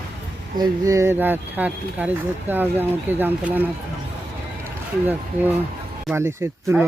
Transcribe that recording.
এই যে রাজঘাট গাড়ি ধরতে হবে আমাকে, জামতলা নামতে হবে। দেখো বালিশের তুলো।